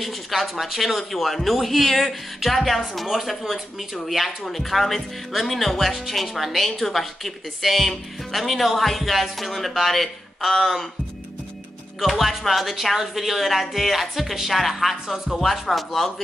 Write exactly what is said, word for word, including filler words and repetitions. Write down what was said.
Subscribe to my channel if you are new here. Drop down some more stuff you want me to react to in the comments. Let me know what I should change my name to, if I should keep it the same. Let me know how you guys feeling about it. Um, go watch my other challenge video that I did. I took a shot of hot sauce. Go watch my vlog video.